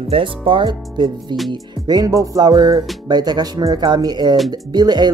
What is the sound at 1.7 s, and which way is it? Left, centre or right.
Speech, right.